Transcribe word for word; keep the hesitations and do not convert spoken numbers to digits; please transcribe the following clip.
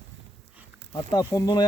Hatta fondona.